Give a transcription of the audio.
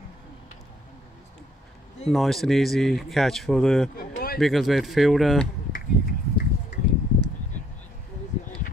Nice and easy catch for the Biggleswade fielder.